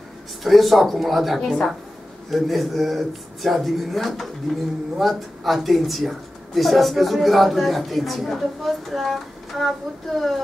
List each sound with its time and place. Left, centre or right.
0.4 s speech: centre